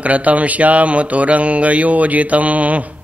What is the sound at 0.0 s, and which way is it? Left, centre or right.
Speech, right.